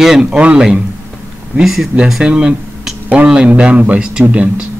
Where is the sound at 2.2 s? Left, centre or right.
Centre.